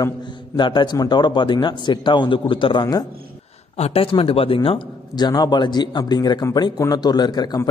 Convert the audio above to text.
இந்த அட்டாச்மெண்ட்டோட பார்த்தீங்கன்னா செட்டாக வந்து கொடுத்துட்றாங்க. அட்டாச்மெண்ட் பார்த்தீங்கன்னா ஜனாபாலஜி அப்படிங்கிற கம்பெனி, குன்னத்தூரில் இருக்கிற கம்பெனி.